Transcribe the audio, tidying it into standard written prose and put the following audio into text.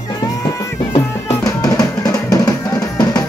(no speech)